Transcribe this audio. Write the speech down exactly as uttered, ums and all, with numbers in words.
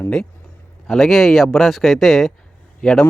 అండి. అలాగే ఈ అబ్రాస్కి అయితే ఎడమ.